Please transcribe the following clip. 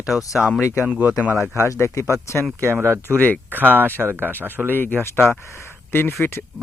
এটা হচ্ছে American Guatemala ঘাস। দেখতে পাচ্ছেন ক্যামেরা জুড়ে ঘাস আর ঘাস। আসলে এই ঘাসটা 3 ফিট।